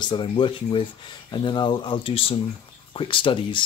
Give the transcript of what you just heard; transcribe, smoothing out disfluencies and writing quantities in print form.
that I'm working with, and then I'll do some quick studies.